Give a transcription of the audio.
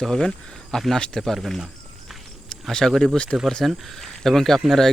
হবেন, আপনি আসতে পারবেন না। আশা করি বুঝতে পারছেন। এবং কি আপনারা।